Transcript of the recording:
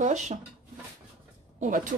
Poche. On va tout.